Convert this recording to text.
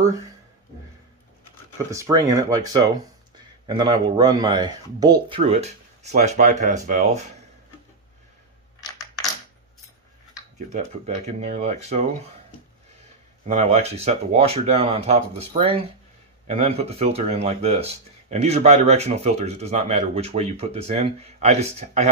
Put the spring in it like so, and then I will run my bolt through it slash bypass valve. Get that put back in there like so. And then I will actually set the washer down on top of the spring and then put the filter in like this. And these are bidirectional filters. It does not matter which way you put this in. I